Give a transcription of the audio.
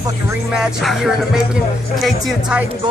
Fucking rematch, a year in the making. KT the Titan.